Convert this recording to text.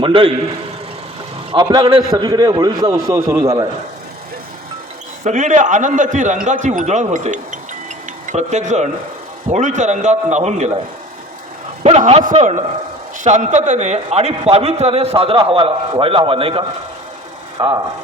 मंडळी, आपल्याकडे सगळीकडे होळीचा उत्सव सुरू झाला आहे. सगळीकडे आनंदाची, रंगाची उधळण होते. प्रत्येकजण होळीच्या रंगात नाहून गेलाय. पण हा सण शांततेने आणि पावित्र्याने साजरा व्हायला हवा, नाही का? हा.